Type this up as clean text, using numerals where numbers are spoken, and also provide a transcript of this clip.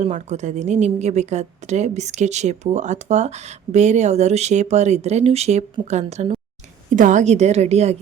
ಮಾಡ್ಕೋತಾ ಇದ್ದೀನಿ. ನಿಮಗೆ ಬೇಕಾದರೆ ಬಿಸ್ಕೆಟ್ ಶೇಪು ಅಥವಾ ಬೇರೆ ಯಾವ್ದಾದ್ರು ಶೇಪರ್ ಇದ್ದರೆ ನೀವು ಶೇಪ್ ಮುಖಾಂತರನೂ. ಇದಾಗಿದೆ, ರೆಡಿ ಆಗಿದೆ.